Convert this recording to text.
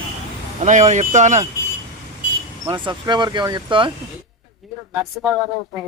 అన్న, ఏమైనా చెప్తావా అన్న? మన సబ్స్క్రైబర్కి ఏమైనా చెప్తావా? మీరు నరసింహ గారు.